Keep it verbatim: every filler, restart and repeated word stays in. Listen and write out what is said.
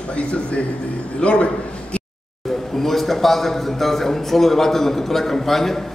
Países de, de, del orbe. Y no es capaz de presentarse a un solo debate durante toda la campaña.